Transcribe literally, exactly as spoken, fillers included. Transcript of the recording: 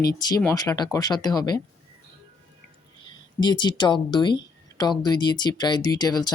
নিচ্ছি, মশলাটা কষাতে হবে। দিয়েছি টক দই, টক দই দিয়েছি প্রায় দুই টেবিল।